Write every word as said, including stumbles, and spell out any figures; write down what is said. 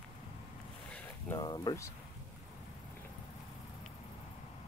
Numbers.